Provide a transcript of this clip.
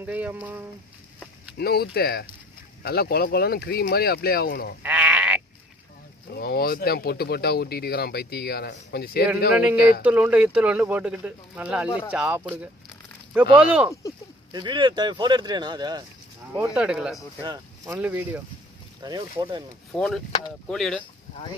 அம்மா இன்னும் ஊத்த நல்லா கொல கொலன்னு க்ரீம் மாதிரி அப்ளை ஆகணும். ஒருத்தன் பொட்டு பொட்டா ஊட்டிட்டு இருக்கிறான் பைத்தியக்காரன். கொஞ்சம் சேர்த்து என்ன நீங்க இத்துளுண்டு இத்துளுண்டு போட்டுக்கிட்டு நல்லா அள்ளி சாப்பிடுங்க. போதும். Video photo எடுத்துட்டேனா? அதை போட்டோ எடுக்கல, ஒன்லி வீடியோ. தனியாக ஒரு போட்டோ என்ன? ஃபோன் கோழி எடு.